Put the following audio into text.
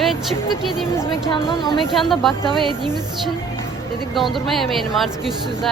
Evet, çıktık yediğimiz mekandan. O mekanda baklava yediğimiz için dedik dondurma yemeyelim artık, yüzsüzler.